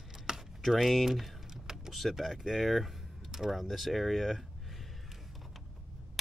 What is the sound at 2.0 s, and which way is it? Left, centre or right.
Speech, centre.